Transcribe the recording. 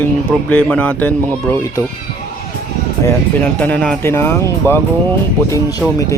Yung problema natin mga bro, ito. Ayan, pinalitan na natin ang bagong potentiometer.